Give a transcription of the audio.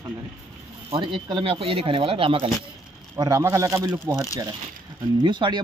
और एक कलर मैं आपको ये दिखाने वाला रामा कलर, और रामा कलर का भी लुक बहुत प्यारा है। न्यू साड़ी।